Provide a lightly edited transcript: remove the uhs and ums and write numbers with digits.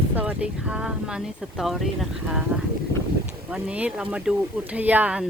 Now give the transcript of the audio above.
สวัสดีค่ะมานี่สตอรี่นะคะ วันนี้เรามาดูอุทยาน